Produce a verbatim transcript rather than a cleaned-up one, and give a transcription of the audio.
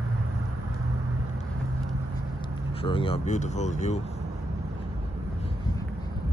Showing you a beautiful view.